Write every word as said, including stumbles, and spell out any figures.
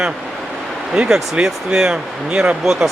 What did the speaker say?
И, как следствие, неработоспособность.